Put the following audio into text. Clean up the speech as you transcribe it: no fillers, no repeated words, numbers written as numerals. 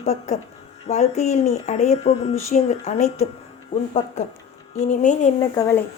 பக்கம். வாழ்க்கையில் நீ அடையப் போகும் விஷயங்கள் அனைத்தும் உன் பக்கம். இனிமேல் என்ன கவலை?